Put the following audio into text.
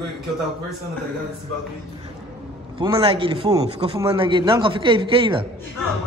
Que eu tava conversando, tá ligado? Esse bagulho. Fuma narguilé, fuma. Ficou fumando narguilé. Não, fica aí, velho.